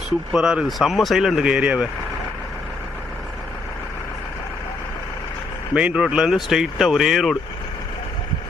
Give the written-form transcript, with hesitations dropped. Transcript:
சூப்பராக இருக்குது. செம்ம சைலண்ட்டுக்கு ஏரியாவே. மெயின் ரோட்லேருந்து ஸ்ட்ரைட்டாக ஒரே ரோடு.